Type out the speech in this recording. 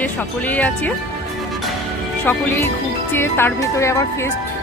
সকলেই আছে, সকলেই ঘুরছে, তার ভেতরে আবার ফেস্ট।